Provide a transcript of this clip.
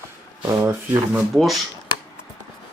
Фірми Bosch.